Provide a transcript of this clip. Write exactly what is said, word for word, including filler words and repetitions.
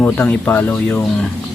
Kalimutang i-follow yung.